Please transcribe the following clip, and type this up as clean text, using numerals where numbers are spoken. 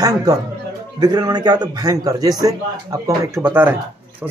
भयंकर। विकराल माने क्या होता है? भयंकर। जैसे आपको हम एक तो बता रहे हैं।